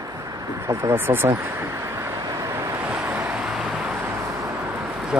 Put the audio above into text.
Қалтаға салсаң.